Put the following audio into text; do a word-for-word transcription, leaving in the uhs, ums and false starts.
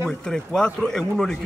Due, tre, quattro e uno.